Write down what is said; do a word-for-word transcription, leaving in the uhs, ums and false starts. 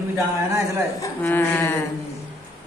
टांगा है ना इसलिए। हाँ।